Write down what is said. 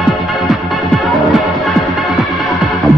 (no speech)